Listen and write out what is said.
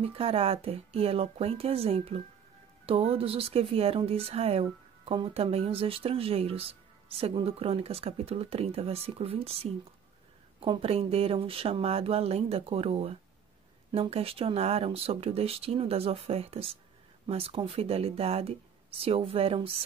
Caráter e eloquente exemplo, todos os que vieram de Israel, como também os estrangeiros, segundo Crônicas capítulo 30, versículo 25, compreenderam um chamado além da coroa. Não questionaram sobre o destino das ofertas, mas com fidelidade se houveram.